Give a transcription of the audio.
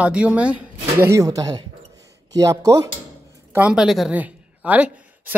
शादियों में यही होता है कि आपको काम पहले करने हैं। अरे।